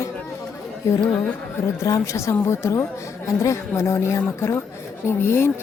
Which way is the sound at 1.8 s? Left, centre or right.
Left.